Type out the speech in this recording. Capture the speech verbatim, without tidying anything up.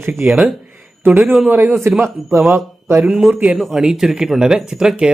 ാണ്. തുടരൂ എന്ന് പറയുന്ന സിനിമ തരുൺമൂർത്തിയായിരുന്നു അണിയിച്ചൊരുക്കിയിട്ടുണ്ടത്. ചിത്രം.